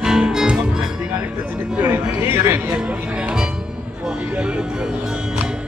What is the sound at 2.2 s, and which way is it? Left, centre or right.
Music, right.